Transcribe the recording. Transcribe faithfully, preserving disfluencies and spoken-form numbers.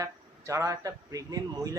যারা একটা প্রেগনেন্ট মহিলা।